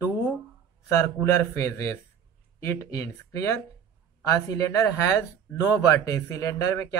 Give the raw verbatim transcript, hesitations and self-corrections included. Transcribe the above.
Two circular faces, it ends. Clear? A cylinder has no vertex. Cylinder में क्या?